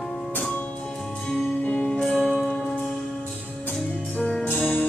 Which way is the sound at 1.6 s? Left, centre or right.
Left.